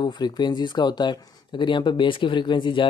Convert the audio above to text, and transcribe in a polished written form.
वो फ्रीक्वेंसीज का होता है। अगर यहाँ पे बेस की फ्रीक्वेंसी जा